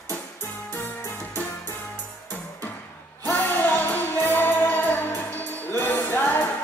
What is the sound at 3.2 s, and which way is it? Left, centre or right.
Music, left.